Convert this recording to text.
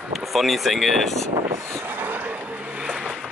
The funny thing is,